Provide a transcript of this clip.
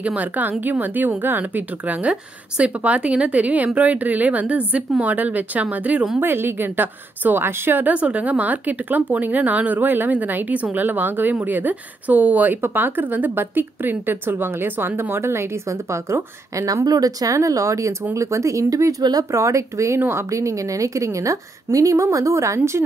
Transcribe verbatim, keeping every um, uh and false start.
அதிகமாக இருக்குது. அங்கேயும் வந்து இவங்க அனுப்பிட்டு இருக்காங்க. ஸோ இப்போ பார்த்தீங்கன்னா தெரியும், எம்ப்ராய்டரியிலே வந்து ஜிப் மாடல் வச்சா மாதிரி ரொம்ப எலிகண்ட்டாக. ஸோ அஷ்யூர்டாக சொல்கிறாங்க, மார்க்கெட்டுக்குலாம் போனீங்கன்னா நானூறுரூவா எல்லாமே இந்த நைட்டிஸ் உங்களால் வாங்கவே முடியாது. ஸோ இப்போ பார்க்குறது வந்து பத்திக் பிரிண்டட் சொல்லுவாங்க இல்லையா, ஸோ அந்த மாடல் நைட்டிஸ் வந்து பார்க்குறோம். அண்ட் நம்மளோட சேனல் ஆடியன்ஸ் உங்களுக்கு வந்து இண்டிவிஜுவலாக ப்ராடக்ட் வேணும் அப்படின்னு நீங்கள் நினைக்கிறீங்கன்னா மினிமம் வந்து ஒரு அஞ்சு.